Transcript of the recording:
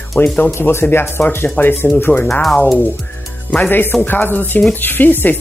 Ou então que você dê a sorte de aparecer no jornal. Mas aí são casos assim muito difíceis.